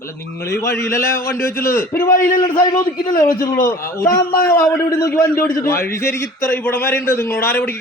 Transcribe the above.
അല്ല, നിങ്ങൾ ഈ വഴിയിലല്ലേ വണ്ടി വെച്ചുള്ളത്? പിന്നെ വഴിയിലല്ലേ, സൈഡിൽ ഒതുക്കിട്ടല്ലേ വെച്ചിട്ടുള്ളൂ. താൻ അവിടെ ഇവിടെ നോക്കി വണ്ടി ഓടിച്ചിട്ട്. വഴി ശരിക്കും ഇത്ര ഇവിടെ വരെ ഉണ്ട്. നിങ്ങളോട് ആരെ?